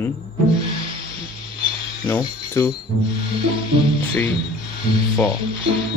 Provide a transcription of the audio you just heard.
No, 2, 3, 4.